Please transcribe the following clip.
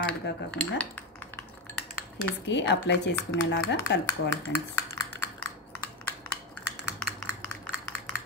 హార్డ్గా కాకుండా ఫేస్కి అప్లై చేసుకునేలాగా కలుపుకోవాలి ఫ్రెండ్స్.